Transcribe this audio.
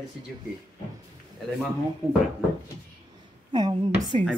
Decidir o quê? Ela é marrom com branco, né? É um cinza. Aí.